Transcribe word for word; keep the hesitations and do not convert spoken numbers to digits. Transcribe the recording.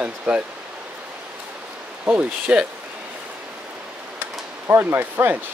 But holy shit. Pardon my French.